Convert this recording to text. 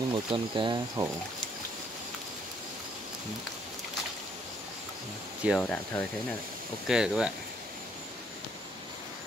Một con cá hổ. Chiều tạm thời thế là ok rồi các bạn.